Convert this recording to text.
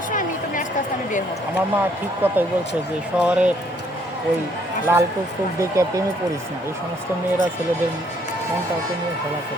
আমি তুমি আস্তে আস্তে আমি বের হবো। আমার মা ঠিক কথাই বলছে যে শহরে ওই লাল টুকটুক দেখে প্রেমে পড়িস না, এই সমস্ত মেয়েরা ছেলেদের মনটাকে নিয়ে খেলা করে।